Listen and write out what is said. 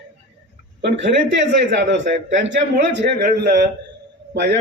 पण खरे तेच आहे जाधव साहेब, त्यांच्यामुळंच हे घडलं. माझ्या.